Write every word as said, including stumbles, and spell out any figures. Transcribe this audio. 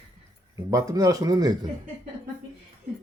Bathroom আর সুন্দর নেই তো।